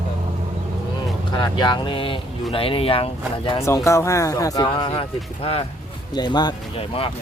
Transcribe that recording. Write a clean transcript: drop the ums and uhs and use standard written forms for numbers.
ขนาดยางนี่อยู่ไหนเนี่ยยางขนาดยาง 295 50 295 50 15 ใหญ่มาก ใหญ่มาก